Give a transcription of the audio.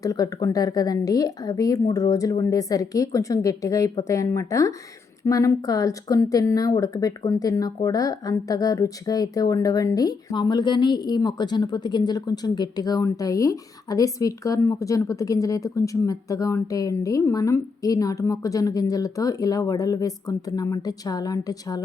కట్టుకుంటారు కదండి, అవి 3 రోజులు ఉండేసరికి కొంచెం గట్టిగా అయిపోతాయి అన్నమాట. మనం కాల్చుకుని తిన్నా ఉడకబెట్టుకుని తిన్నా కూడా అంతగా రుచిగా అయితే ఉండవండి. మామూలుగానే ఈ మొక్కజొన్న పొత్తు గింజలు కొంచెం గట్టిగా ఉంటాయి. అదే స్వీట్ కార్న్ మొక్కజొన్న పొత్తు గింజలు అయితే కొంచెం మెత్తగా ఉంటాయండి. మనం ఈ నాటు మొక్కజొన్న గింజలతో ఇలా వడలు వేసుకుని తిన్నామంటే చాలా అంటే చాలా.